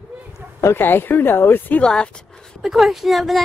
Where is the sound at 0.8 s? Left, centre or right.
Left.